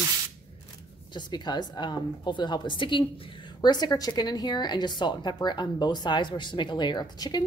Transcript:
Just because, hopefully it'll help with sticking. We're gonna stick our chicken in here and just salt and pepper it on both sides. We're just gonna make a layer of the chicken.